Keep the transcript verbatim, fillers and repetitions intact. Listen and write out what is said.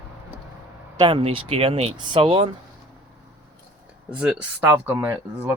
Темний шкіряний салон з вставками з.